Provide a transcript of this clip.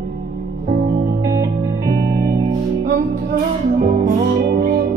I'm coming home.